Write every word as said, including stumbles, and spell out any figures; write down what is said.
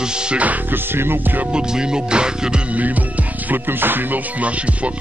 Sick. Casino Cavallino, blacker than Nino. Flipping Cenos, now she fucking.